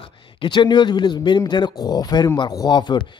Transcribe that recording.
Geçen ne oldu biliyorsun? Benim bir tane kuaförüm var, kuaför.